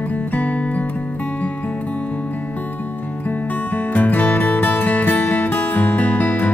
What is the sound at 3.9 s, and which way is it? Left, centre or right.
Music, left.